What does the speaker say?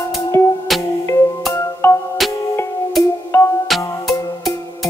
(no speech)